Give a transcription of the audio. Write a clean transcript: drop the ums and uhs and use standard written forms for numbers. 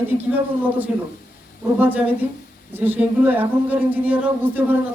কিভাবে উন্নত ছিল প্রভাত জ্যামিতি, যে সেগুলো এখনকার ইঞ্জিনিয়াররাও বুঝতে পারে না।